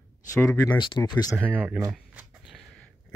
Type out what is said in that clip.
So it'll be a nice little place to hang out, you know.